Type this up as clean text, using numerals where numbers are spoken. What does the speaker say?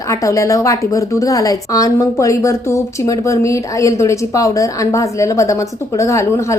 आटवल्याला वाटीभर दूध घालायचं आणि मग पळीभर तूप, चिमटभर मीठ, एलदोड्याची पावडर आणि भाजलेलं बदामाचं तुकडं घालून.